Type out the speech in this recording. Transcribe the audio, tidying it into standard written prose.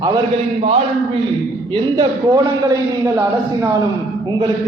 அவர்களின் வாழ்வில் எந்த கோணங்களை நீங்கள் அலசினாலும் உங்களுக்கு